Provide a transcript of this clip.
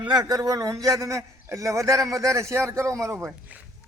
ના કરવાનું, સમજ્યા તમે? એટલે વધારેમાં વધારે શેર કરો મારો ભાઈ.